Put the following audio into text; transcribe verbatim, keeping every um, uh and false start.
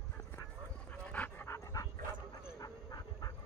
(no speech)